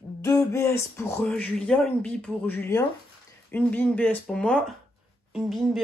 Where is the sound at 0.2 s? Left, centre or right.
Centre.